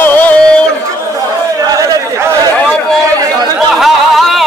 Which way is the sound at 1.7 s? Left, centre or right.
Right.